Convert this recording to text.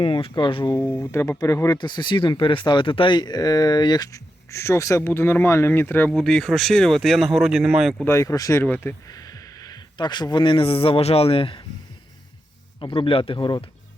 Ж кажу, треба переговорити з сусідом, переставити. Та й якщо все буде нормально, мені треба буде їх розширювати. Я на городі не маю куди їх розширювати. Так, щоб вони не заважали обробляти город.